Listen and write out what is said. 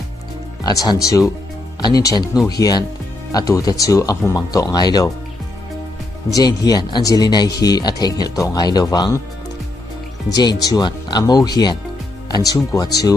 A chhan chu an inthen hnu hian a tute chu a hmu mang tawh ngai lo. Jane hian Angelina hi a theihnghilh tawh ngai lo vang. Jane chuan a mo hian an chhungkua chu.